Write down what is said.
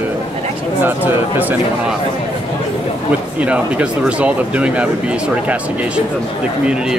Not to piss anyone off. With, you know, because the result of doing that would be sort of castigation from the community